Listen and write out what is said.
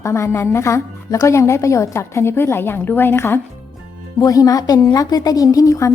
ประมาณนั้นนะคะ แล้วก็ยังได้ประโยชน์จากธัญพืชหลายอย่างด้วยนะคะ บัวหิมะเป็นรากพืชใต้ดินที่มีความ